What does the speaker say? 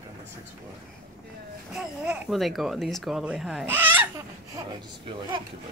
On the sixth floor. Well, these go all the way high. I just feel like you could.